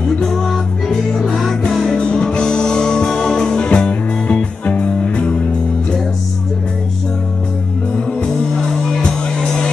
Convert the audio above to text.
You know I feel like I am home. Destination unknown.